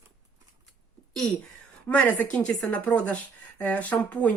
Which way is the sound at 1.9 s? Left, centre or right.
Centre.